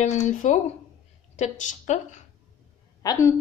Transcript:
من الفوق تتشقق. عاد.